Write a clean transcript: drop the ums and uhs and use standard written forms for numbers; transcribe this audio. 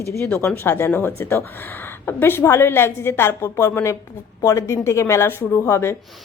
কিছু কিছু দোকান সাজানো হচ্ছে। তো বেশ ভালোই লাগছে যে তারপর মানে পরের দিন থেকে মেলা শুরু হবে।